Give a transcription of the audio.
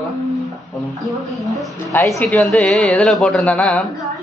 Ice கட்டி வந்து எதில் போட்டிருந்தானா?